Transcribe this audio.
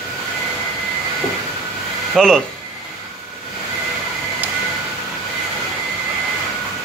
خلص.